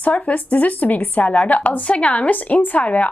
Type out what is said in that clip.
Surface dizüstü bilgisayarlarda alışagelmiş Intel veya